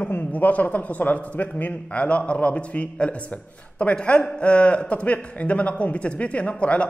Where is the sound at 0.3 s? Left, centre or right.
Left.